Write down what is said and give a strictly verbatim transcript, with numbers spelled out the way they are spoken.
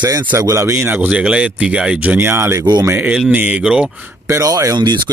Senza quella vena così eclettica e geniale come El Negro, però è un disco.